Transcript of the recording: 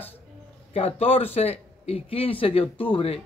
14 y 15 de octubre.